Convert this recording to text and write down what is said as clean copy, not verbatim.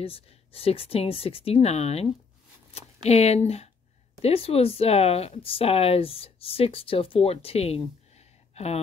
1669. And this was size 6 to 14.